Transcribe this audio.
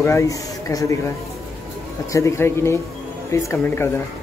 Guys कैसे दिख रहा है, अच्छा दिख रहा है कि नहीं, प्लीज़ कमेंट कर देना।